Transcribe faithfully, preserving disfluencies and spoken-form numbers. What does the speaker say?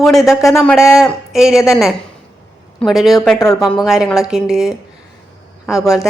ഇതൊക്കെ നമ്മുടെ ഏരിയ തന്നെ. ഇവിടെ ഒരു പെട്രോൾ പമ്പും കാര്യങ്ങളൊക്കെ ഉണ്ട്. അതുപോലെ.